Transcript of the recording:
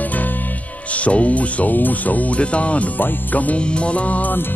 Sou, sou, soudetaan vaikka mummolaan.